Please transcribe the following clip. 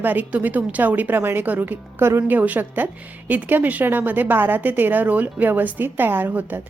बारीक तुम्ही तुमच्या आवडीप्रमाणे करून घेऊ शकतात. इतक्या मिश्रणामध्ये 12 ते 13 रोल व्यवस्थित तयार होतात.